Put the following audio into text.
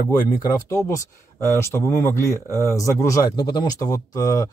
Микроавтобус, чтобы мы могли загружать. Ну, потому что вот.